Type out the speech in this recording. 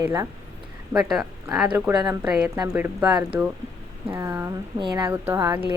ಇಲ್ಲ. ಬಟ್ ಆದರೂ ಕೂಡ ನಮ್ಮ ಪ್ರಯತ್ನ ಬಿಡಬಾರ್ದು, ಏನಾಗುತ್ತೋ ಆಗಲಿ.